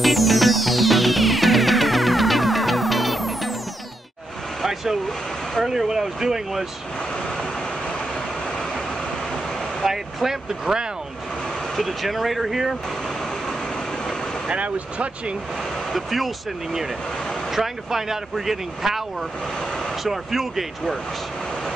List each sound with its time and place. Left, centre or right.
0.0 s music: centre
5.7 s speech: centre
9.8 s speech: centre
11.7 s speech: centre
14.5 s speech: right
15.9 s speech: centre
17.6 s speech: centre